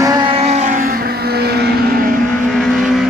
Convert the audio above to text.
(no speech)